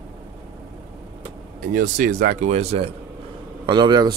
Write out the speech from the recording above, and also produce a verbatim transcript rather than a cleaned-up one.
And you'll see exactly where it's at. I don't know if y'all can.